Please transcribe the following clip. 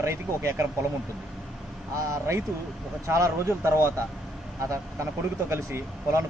రైతుకి ఒక ఎకరం పొలం ఉంటుంది. ఆ రైతు ఒక చాలా రోజుల తర్వాత తన కొడుకుతో కలిసి పొలాన్ని.